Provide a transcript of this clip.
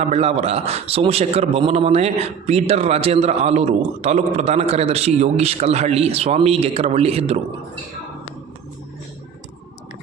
Bellavara, Somashekar ಬೊಮ್ಮನಮನೆ, Peter Rajendra Aluru, taluk ಪ್ರಧಾನ ಕಾರ್ಯದರ್ಶಿ ಯೋಗೀಶ್ ಕಲ್ಹಳ್ಳಿ, ಸ್ವಾಮಿ ಗೆಕ್ಕರವಳ್ಳಿ ಇದ್ದರು.